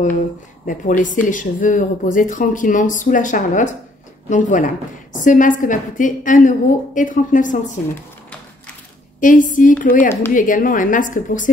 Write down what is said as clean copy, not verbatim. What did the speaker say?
pour laisser les cheveux reposer tranquillement sous la charlotte. Donc voilà, ce masque m'a coûté 1,39 €. Et ici, Chloé a voulu également un masque pour ses